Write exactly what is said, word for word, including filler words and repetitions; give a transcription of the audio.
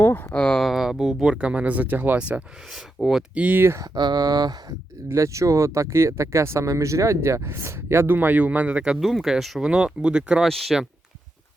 Е, бо уборка в мене затяглася. От. І е, для чого таке, таке саме міжряддя? Я думаю, у мене така думка є, що воно буде краще.